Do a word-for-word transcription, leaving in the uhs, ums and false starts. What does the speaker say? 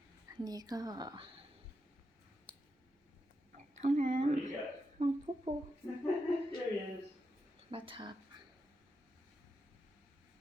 อันนี้ก็ ห้องน้ำห้อง poo poo There he is. Bathtub.